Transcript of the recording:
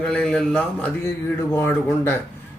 எல்லாம் அதிக ஈடுபாடு கொண்ட.